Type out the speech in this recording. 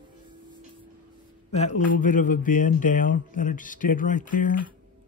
That little bit of a bend down that I just did right there.